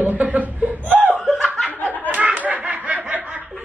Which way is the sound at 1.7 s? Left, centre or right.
Right.